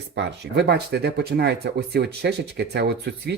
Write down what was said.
Спаржі. Ви бачите, де починаються ось ці от шишечки, це от суцвіття.